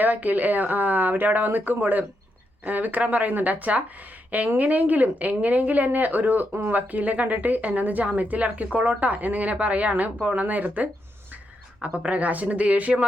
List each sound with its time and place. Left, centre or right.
0.0 s speech: right
6.5 s speech: right